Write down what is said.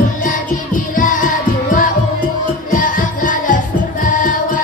الذي بلا أب وأم لا أكل شربا.